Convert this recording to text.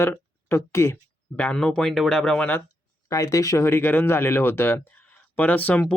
टक्के 92 पॉईंट एवढ्या प्रमाणात काय ते शहरीकरण झालेलं होतं. परत संपूर्ण.